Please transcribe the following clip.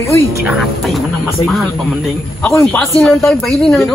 Uy, Kinatay mo na mas mahal pa man din. Ako yung pasin lang tayo, bailin na lang.